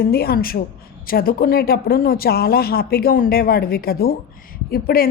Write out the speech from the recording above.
అంశు. చదువుకునేటప్పుడు నువ్వు చాలా హ్యాపీగా ఉండేవాడివి కదూ! ఇప్పుడు.